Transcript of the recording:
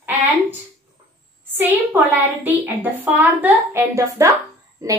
And same polarity at the farther end of the